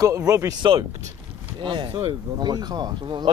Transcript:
Got Robbie soaked. Yeah. I'm sorry, Robbie. Oh my car.